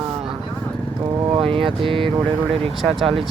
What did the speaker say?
તો અહીંયાથી રોડે રોડે રિક્ષા ચાલી.